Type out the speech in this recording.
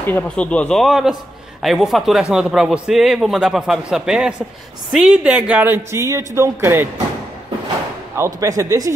Aqui já passou 2 horas. Aí eu vou faturar essa nota pra você, vou mandar pra fábrica essa peça. Se der garantia, eu te dou um crédito. A autopeça é desse